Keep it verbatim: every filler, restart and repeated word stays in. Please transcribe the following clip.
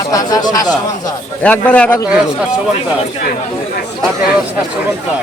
একবারে এক হাজার। সাতশো পঞ্চাশ, সাত হাজার সাতশো পঞ্চাশ।